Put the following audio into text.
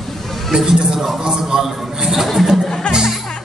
ไม่คิดจะสะเดาะเคราะห์สักวันเลยแม่